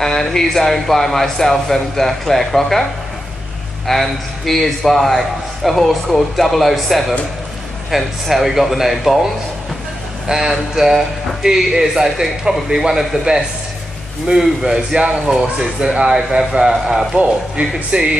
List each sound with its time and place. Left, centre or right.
0.0 s a man's voice: centre
10.2 s speech: centre
14.6 s speech: centre
17.1 s speech: right